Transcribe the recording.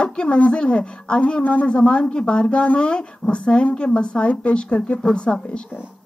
की मंजिल है। आइए इमाम ज़मान की बारगाह में हुसैन के मसाइब पेश करके पुरसा पेश करें।